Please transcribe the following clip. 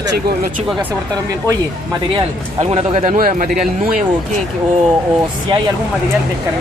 Chicos, los chicos acá se portaron bien. Oye, material, alguna tocata nueva, material nuevo, ¿qué? O si hay algún material descargado.